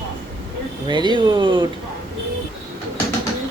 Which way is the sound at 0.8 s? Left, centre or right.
Centre.